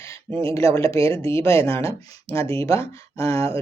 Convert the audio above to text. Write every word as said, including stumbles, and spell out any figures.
എങ്കിലും അവളുടെ പേര് ദീപ എന്നാണ്. ആ ദീപ.